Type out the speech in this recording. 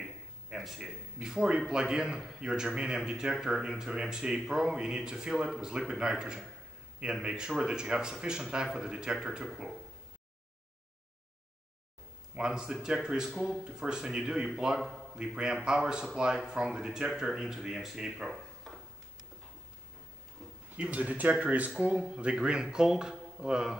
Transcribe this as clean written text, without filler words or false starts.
MCA. Before you plug in your germanium detector into MCA Pro, you need to fill it with liquid nitrogen and make sure that you have sufficient time for the detector to cool. Once the detector is cooled, the first thing you do, you plug the preamp power supply from the detector into the MCA Pro. If the detector is cool, the green cold